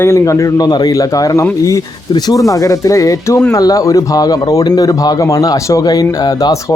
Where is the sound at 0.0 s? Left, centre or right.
Left.